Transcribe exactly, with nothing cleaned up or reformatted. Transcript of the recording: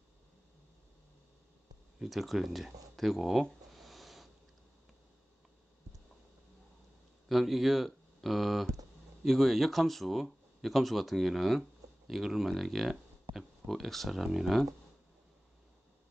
될 거예요. 이제 되고, 그다음 이게 어 이거의 역함수, 역함수 같은 경우에는 이거를 만약에 에프엑스라면은.